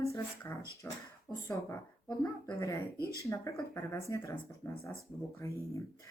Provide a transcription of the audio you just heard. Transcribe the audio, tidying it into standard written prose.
Зразка, що особа одна довіряє іншій, наприклад, перевезення транспортного засобу в Україні.